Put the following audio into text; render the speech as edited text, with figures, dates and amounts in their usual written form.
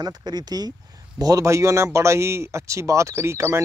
मेहनत करी थी, बहुत भाइयों ने बड़ा ही अच्छी बात करी, कमेंट।